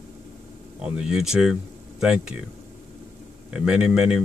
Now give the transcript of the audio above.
On the YouTube, thank you. And many, many,